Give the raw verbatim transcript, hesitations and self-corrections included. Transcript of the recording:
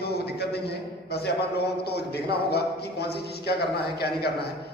तो दिक्कत नहीं है। वैसे अपन लोगों को तो देखना होगा कि कौन सी चीज़ क्या करना है क्या नहीं करना है।